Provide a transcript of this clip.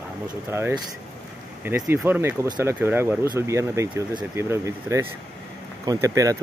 Vamos otra vez en este informe, cómo está la quebrada Guarús, hoy viernes 22 de septiembre de 2023, con temperatura.